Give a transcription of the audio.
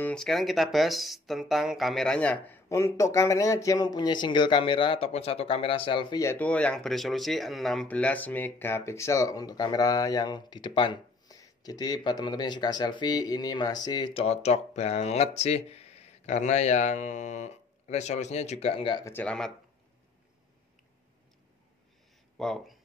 Sekarang kita bahas tentang kameranya. Untuk kameranya dia mempunyai single kamera ataupun satu kamera selfie, yaitu yang beresolusi 16 megapiksel untuk kamera yang di depan. Jadi buat teman-teman yang suka selfie ini masih cocok banget sih, karena yang resolusinya juga nggak kecil amat. Wow.